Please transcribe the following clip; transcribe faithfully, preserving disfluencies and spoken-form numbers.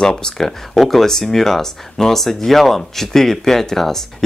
Запуска около семи раз, ну а с одеялом четыре-пять раз.